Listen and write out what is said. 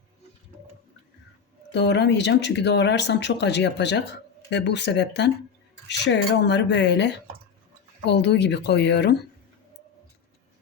Doğramayacağım çünkü doğrarsam çok acı yapacak ve bu sebepten şöyle onları böyle olduğu gibi koyuyorum.